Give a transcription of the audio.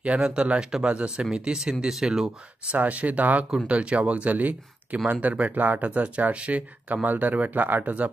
यानंतर लास्ट बाजार समिती सिंधी सेलू 610 क्विंटलची आवक झाली. किमान दर भेटला 8400, कमाल दर भेटला 8,000.